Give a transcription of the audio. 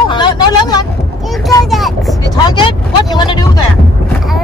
Nói lớn lên. Target. The Target? What you wanna do there?